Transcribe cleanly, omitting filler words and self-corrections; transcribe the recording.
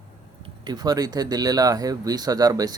Differ इथे दिलेला आहे 20,000 बेसिक.